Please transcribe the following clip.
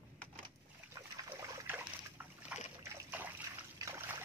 (no speech)